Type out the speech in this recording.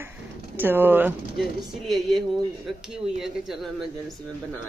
तो इसीलिए ये हूँ रखी हुई है कि चलो इमरजेंसी में बना।